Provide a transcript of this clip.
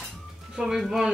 Får vi.